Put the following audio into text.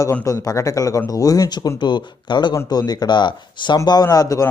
కంటుంది, పగటి కలలు కంటుంది, ఊహించుకుంటూ కలలు కంటుంది. ఇక్కడ సంభావనార్థ.